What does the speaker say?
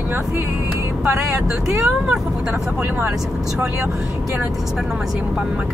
Νιώθει παρέα του. Τι όμορφο που ήταν αυτό, πολύ μου άρεσε αυτό το σχόλιο και εννοείται σας παίρνω μαζί μου, πάμε μακριά.